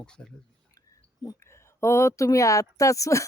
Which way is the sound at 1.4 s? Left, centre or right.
Left.